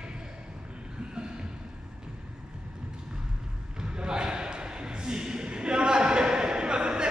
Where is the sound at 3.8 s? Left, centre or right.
Right.